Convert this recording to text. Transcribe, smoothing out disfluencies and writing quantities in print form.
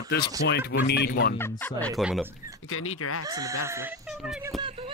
At this point, we'll need one. Climbing up. You're gonna need your axe on the battlefield.